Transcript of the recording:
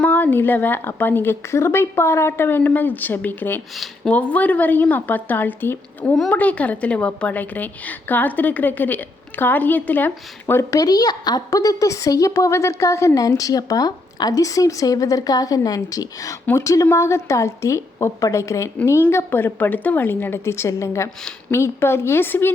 நிலவ அப்பா நீங்கள் கிருபை பாராட்ட வேண்டும் என்று ஜெபிக்கிறேன். ஒவ்வொருவரையும் அப்பா தாழ்த்தி உம்முடைய கரத்தில் ஒப்படைக்கிறேன். காத்திருக்கிற காரியத்தில் ஒரு பெரிய அற்புதத்தை செய்ய போவதற்காக நன்றி அப்பா. அதிசயம் செய்வதற்காக நன்றி. முற்றிலுமாக தாழ்த்தி ஒப்படைக்கிறேன். நீங்கள் பொறுப்படுத்தி வழி நடத்தி செல்லுங்க. மீட்பர் இயேசுவின்.